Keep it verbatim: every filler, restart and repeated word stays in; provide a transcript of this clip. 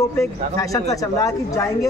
पे एक फैशन सा चल रहा है कि जाएंगे।